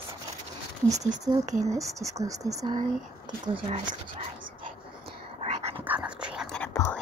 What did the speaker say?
Okay, you stay still. Okay, let's just close this eye. Okay, close your eyes, close your eyes. Okay. Alright, on the count of three, I'm gonna pull.